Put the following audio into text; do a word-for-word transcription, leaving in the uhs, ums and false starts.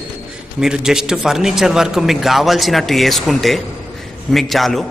మీరు just furniture work మీకు కావాల్సినట్టు చేసుకుంటే మీకు చాలు.